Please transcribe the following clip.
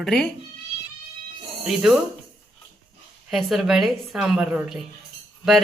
ನೋಡ್ರಿ, ಇದು ಹೆಸರುಬೇಳೆ ಸಾಂಬಾರು ನೋಡ್ರಿ. ಬರ್ರಿ.